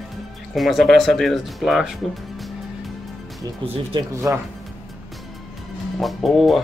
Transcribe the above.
Com umas abraçadeiras de plástico. Inclusive tem que usar uma boa.